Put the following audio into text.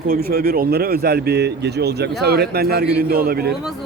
Koymuş olabilir. Onlara özel bir gece olacak. Mesela Öğretmenler Günü'nde olabilir. Olmaz.